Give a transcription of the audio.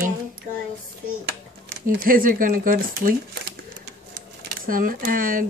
Going to sleep. You guys are going to go to sleep? So I'm going to add